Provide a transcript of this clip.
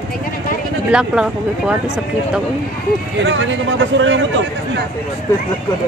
Black lang ako gikuha sa kita. Uy. Eh, nagpinay ko mga basura ng motor.